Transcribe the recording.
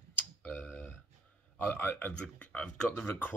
I've got the